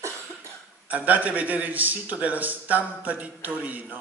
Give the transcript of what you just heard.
Andate a vedere il sito della Stampa di Torino.